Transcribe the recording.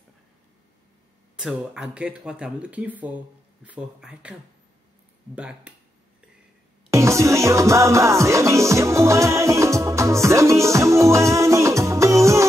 Till I get what I'm looking for before I come back. To your mama. Semi Shemwani, semi Shemwani.